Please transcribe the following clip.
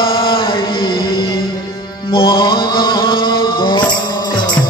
মন।